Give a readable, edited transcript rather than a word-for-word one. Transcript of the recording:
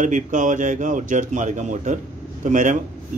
Beep का आवाज़ आएगा और जर्क मारेगा मोटर। तो मेरा।